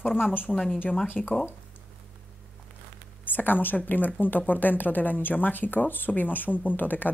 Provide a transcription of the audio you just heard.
Formamos un anillo mágico. Sacamos el primer punto por dentro del anillo mágico, subimos un punto de